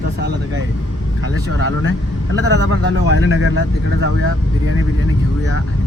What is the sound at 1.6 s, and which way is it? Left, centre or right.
Speech, right.